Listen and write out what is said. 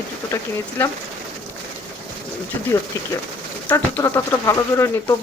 জুতোটা কিনেছিলাম জুডিওর থেকে। তার জুতোটা ততটা ভালো বেরোয়নি, তো।